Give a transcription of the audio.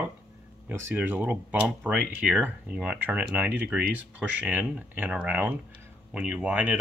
You'll see there's a little bump right here. You want to turn it 90 degrees, push in and around. When you line it